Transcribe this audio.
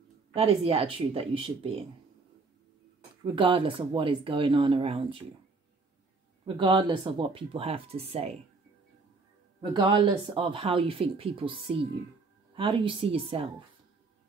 That is the attitude that you should be in, regardless of what is going on around you, regardless of what people have to say, regardless of how you think people see you. How do you see yourself?